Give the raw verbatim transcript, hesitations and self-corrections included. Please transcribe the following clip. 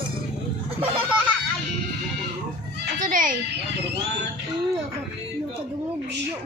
Ito day. Nakadungog.